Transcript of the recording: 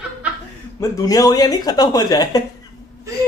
मैं दुनिया उनिया नहीं, खत्म हो जाए।